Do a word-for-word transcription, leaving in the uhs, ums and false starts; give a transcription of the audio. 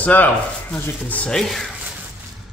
So, as you can see,